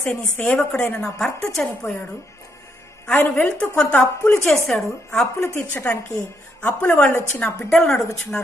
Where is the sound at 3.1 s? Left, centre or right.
Left.